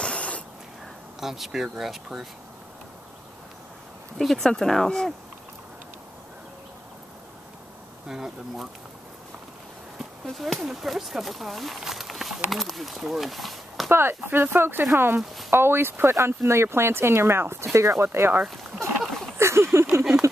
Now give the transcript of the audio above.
I'm speargrass proof. I think it's something else. Yeah. No, it didn't work. It was working the first couple times. It made a good story. But for the folks at home, always put unfamiliar plants in your mouth to figure out what they are.